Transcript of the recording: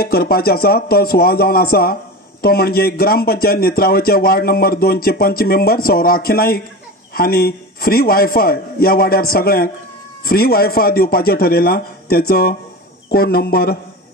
करपाचें आसा. तो सुवाळो जावन आसा तो म्हणजे ग्रामपंचायत नेत्रावळीच्या वार्ड नंबर 2चे पंच मेंबर सौराखी नाईक हांणी फ्री वायफाय ह्या वाड्यार सगळ्यांक फ्री वायफाय दिवपाचें ठरयलां. तेचो कोड नंबर.